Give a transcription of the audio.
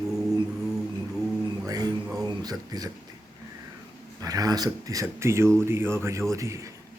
Om room room I'm Om Sakthi Sakthi Parasakthi Sakthi Jothi Yoga Jothi.